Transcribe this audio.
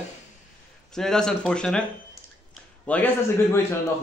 So yeah, that's unfortunate. Well, I guess that's a good way to end off.